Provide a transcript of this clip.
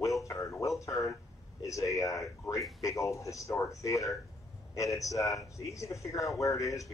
Wiltern. Wiltern is a great big old historic theater, and it's easy to figure out where it is.